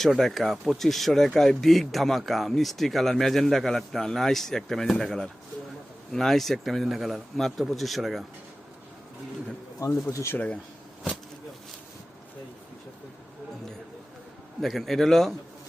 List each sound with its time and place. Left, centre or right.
0.0 s speech: centre
9.8 s speech: left
14.6 s speech: centre